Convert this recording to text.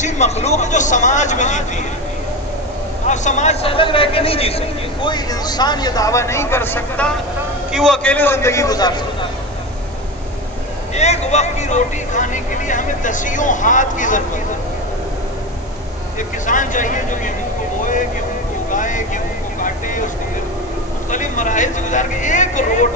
मखलूक जो समाज में जीती है। आप समाज से अलग रह के नहीं जी सकते। कोई इंसान ये दावा नहीं कर सकता कि वो अकेले जिंदगी गुजार सकता है। एक वक्त की रोटी खाने के लिए हमें दसियों हाथ की जरूरत है। एक किसान चाहिए जो गेहूं को बोए, गेहूं को उगाए, गेहूं को काटे, उसको फिर मुख्तलिफ मराहिल से गुजार के एक रोटी।